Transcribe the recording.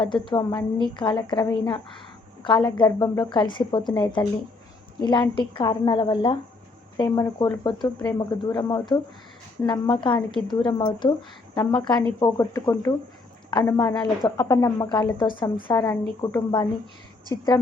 బంధుత్వం అన్నీ కాలక్రమేణా కాలగర్భంలో కలిసిపోతున్నాయి తల్లి. ఇలాంటి కారణాల వల్ల ప్రేమను కోల్పోతూ, ప్రేమకు దూరం అవుతూ, నమ్మకానికి దూరం అవుతూ, నమ్మకాన్ని పోగొట్టుకుంటూ, అనుమానాలతో, అపనమ్మకాలతో సంసారాన్ని, కుటుంబాన్ని చిత్రం.